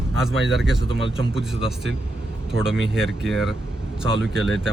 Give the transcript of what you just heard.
आज माझे जरा केस तुम्हाला चंपू दिसत असतील, थोडं मी हेअर केअर चालू केलंय.